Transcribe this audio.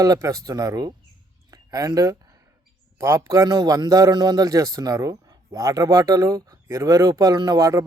పెస్తున్నారు. And popcorn 100, 200 చేస్తున్నారు. Water bottle 20 రూపాయలు ఉన్న వాటర్.